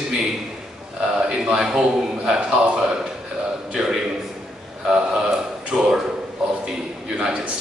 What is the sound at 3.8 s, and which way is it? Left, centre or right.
Speech, centre.